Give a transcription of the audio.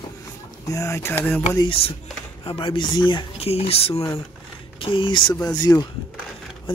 Ai, caramba, olha isso. A Barbiezinha. Que isso, mano. Que isso, Brasil.